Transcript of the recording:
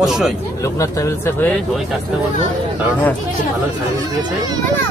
অবশ্যই। লোকনাথ ট্রাভেলসের হয়ে সবাইকে আসতে বলবো, কারণ খুব ভালো সার্ভিস দিয়েছে।